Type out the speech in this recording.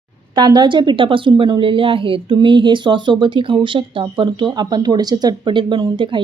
तांदळाच्या पिठापासून बनवलेले आहे. तुम्ही हे सॉससोबतही खाऊ शकता, परंतु आपण थोडेसे चटपटीत बनवून ते.